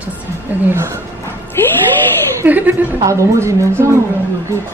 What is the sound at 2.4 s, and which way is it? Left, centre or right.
Speech, right.